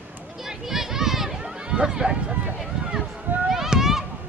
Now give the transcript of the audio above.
Touch back, touch back.